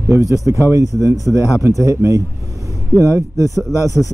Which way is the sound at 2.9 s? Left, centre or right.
Left.